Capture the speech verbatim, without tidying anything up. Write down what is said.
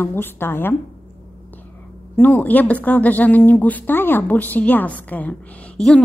Густая. Ну, я бы сказала, даже она не густая, а больше вязкая. Ее